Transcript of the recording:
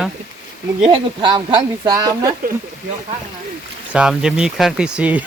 มึงอย่าให้กูถามครั้งที่สามนะ สามจะมีครั้งที่สี่